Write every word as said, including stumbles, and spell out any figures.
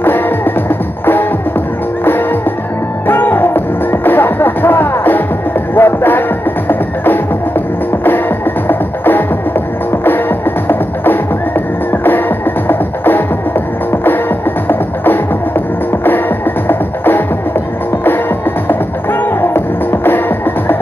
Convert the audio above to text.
Ха-ха-ха! Вот так.